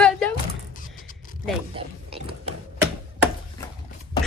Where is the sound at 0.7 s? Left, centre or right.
Left.